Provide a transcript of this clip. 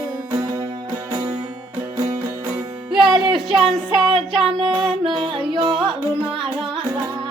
Elifcan Sercan'ını yoluna.